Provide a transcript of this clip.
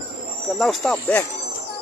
O canal está aberto.